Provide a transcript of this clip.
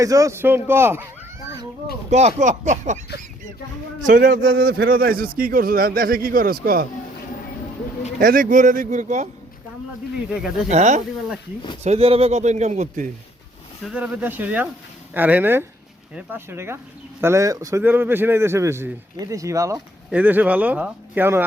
আইছস শোন, ক ক ক ক। সৌদি আরব থেকে ফেরত আইছস, কি করছিস? হ্যাঁ, দেশে কি করস ক? এদিক ঘুর, এদিক ঘুর, ক। কামলা দিলি টাকা দেশে। হ্যাঁ? কামলা দিবার লাগছি। সৌদি আরবে কত ইনকাম করতি? সৌদি আরবে 150 রিয়াল। আর হেনে? এনে 500 টাকা। তাহলে সৌদি আরবে বেশি নাই দেশে বেশি? এ দেশই ভালো। এই দেশে ভালো? হ্যাঁ। কেন?